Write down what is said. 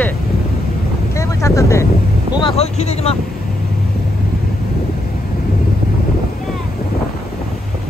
케이블 탔던데. 고마 거기 기대지 마.